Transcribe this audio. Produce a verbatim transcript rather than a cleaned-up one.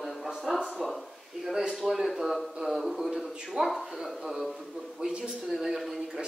Пространство, и когда из туалета э, выходит этот чувак, э, э, единственный, наверное, некрасивый.